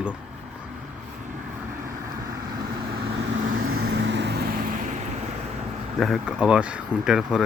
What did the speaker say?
যাই হোক, আবার উইন্টার পরে।